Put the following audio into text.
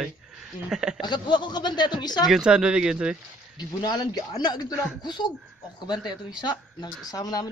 Akat wa ko kabantay atong isa. Giunsa ba giunsa? Gibunalan gi ana gito na ako kusog. Ako kabantay atong isa. Nagsama namin.